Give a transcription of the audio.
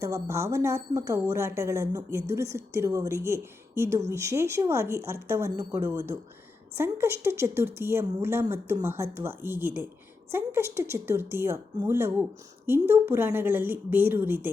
ಅಥವಾ ಭಾವನಾತ್ಮಕ ಹೋರಾಟಗಳನ್ನು ಎದುರಿಸುತ್ತಿರುವವರಿಗೆ ಇದು ವಿಶೇಷವಾಗಿ ಅರ್ಥವನ್ನು ಕೊಡುವುದು. ಸಂಕಷ್ಟ ಚತುರ್ಥಿಯ ಮೂಲ ಮತ್ತು ಮಹತ್ವ ಹೀಗಿದೆ. ಸಂಕಷ್ಟ ಚತುರ್ಥಿಯ ಮೂಲವು ಹಿಂದೂ ಪುರಾಣಗಳಲ್ಲಿ ಬೇರೂರಿದೆ.